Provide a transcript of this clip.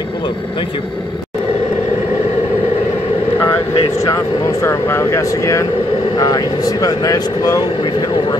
Below. Thank you. All right, hey, it's John from Lone Star Biogas again. You can see by the nice glow, we've hit over